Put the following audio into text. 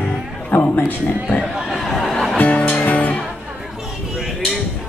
I won't mention it, but. Ready?